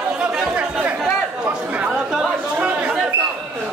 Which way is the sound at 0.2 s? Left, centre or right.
Centre.